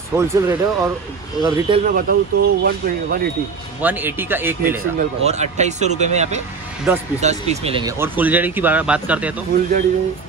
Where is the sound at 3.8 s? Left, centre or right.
Centre.